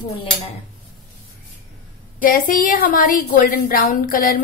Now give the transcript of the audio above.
भून लेना है। जैसे ही ये हमारी golden brown colour